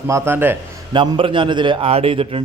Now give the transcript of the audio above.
മാത്താന്റെ number ഞാനിതിൽ add ചെയ്തിട്ടുണ്ട്.